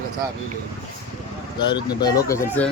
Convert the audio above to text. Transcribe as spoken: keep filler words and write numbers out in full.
ચા પી લઈએ. આ રીતનું ભાઈ લોકેશન છે.